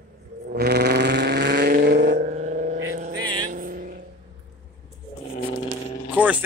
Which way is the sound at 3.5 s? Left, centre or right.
Right.